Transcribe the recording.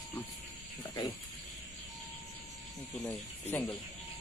Tak kayak. Iku lho ya. Senggol.